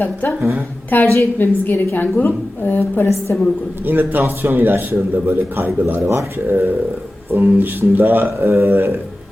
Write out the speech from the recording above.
Da tercih etmemiz gereken grup parasetamol grubu. Yine tansiyon ilaçlarında böyle kaygılar var. Onun dışında.